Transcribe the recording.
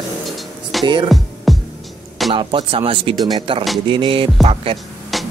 Setir, knalpot sama speedometer. Jadi ini paket.